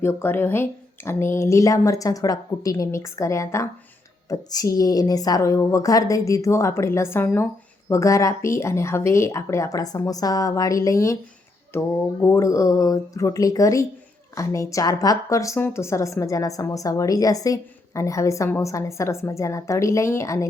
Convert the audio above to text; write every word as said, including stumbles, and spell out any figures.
ઉપયોગ કર્યો હે અને લીલા મરચાં થોડાક કૂટીને મિક્સ કર્યા હતા. પછી એને સારો એવો વઘાર દઈ દીધો આપણે લસણનો વઘાર આપી અને હવે આપણે આપણા સમોસા વાળી લઈએ. તો ગોળ રોટલી કરી અને ચાર ભાગ કરશું તો સરસ મજાના સમોસા વળી જશે. અને હવે સમોસાને સરસ મજાના તળી લઈએ અને.